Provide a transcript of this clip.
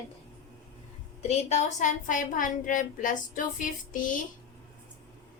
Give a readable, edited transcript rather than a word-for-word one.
3,500 plus 250.